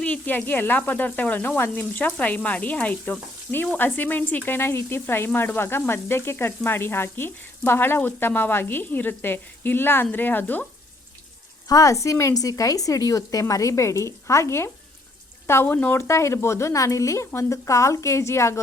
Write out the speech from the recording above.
ರೀತಿಯಾಗಿ ಎಲ್ಲ ಪದಾರ್ಥಗಳನ್ನು 1 ನಿಮಿಷ ಫ್ರೈ ಮಾಡಿ ಆಯಿತು. ನೀವು ಹಸಿಮೆಣಸಿಕಾಯಿನ ಈ ರೀತಿ ಫ್ರೈ ಮಾಡುವಾಗ ಮಧ್ಯಕ್ಕೆ ಕಟ್ ಮಾಡಿ ಹಾಕಿ, ಬಹಳ ಉತ್ತಮವಾಗಿ ಇರುತ್ತೆ. ಇಲ್ಲ ಅಂದರೆ ಅದು ಹಸಿಮೆಣಸಿಕಾಯಿ ಸಿಡಿಯುತ್ತೆ, ಮರಿಬೇಡಿ. ಹಾಗೆ ತಾವು ನೋಡ್ತಾ ಇರ್ಬೋದು, ನಾನಿಲ್ಲಿ ಒಂದು 1/4 kg ಆಗೋ.